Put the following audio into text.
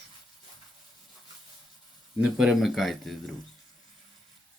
Не перемикайтесь, друзі.